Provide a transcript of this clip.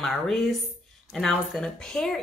My wrist, and I was gonna pair